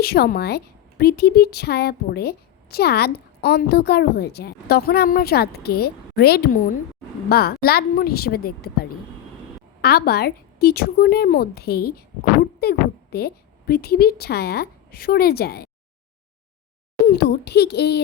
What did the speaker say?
সময় পৃথিবীর ছায়া পড়ে চাঁদ অন্ধকার হয়ে যায়। তখন আমরা চাঁদকে রেড মুন বা ব্লাড মুন হিসেবে দেখতে পারি। আবার কিছুক্ষণের মধ্যেই ঘুরতে ঘুরতে পৃথিবীর ছায়া সরে যায়। কিন্তু ঠিক এই।